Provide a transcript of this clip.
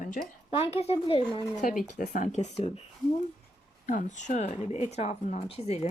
Önce. Ben kesebilirim anne. Tabii ki de sen kesiyorsun. Yalnız şöyle bir etrafından çizelim.